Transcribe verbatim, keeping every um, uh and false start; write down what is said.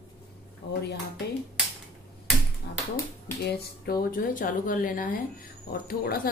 और यहाँ पे आपको गैस स्टोव जो है चालू कर लेना है और थोड़ा सा।